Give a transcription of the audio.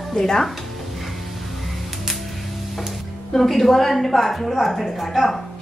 ഇതിടാം. നമുക്ക് ഇതുപോലെ തന്നെ ബാക്കി കൂടി വറുത്തെടുക്കാം കേട്ടോ.